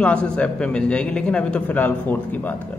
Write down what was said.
Classes app पे मिल जाएगी, लेकिन अभी तो फिलहाल फोर्थ की बात करते हैं।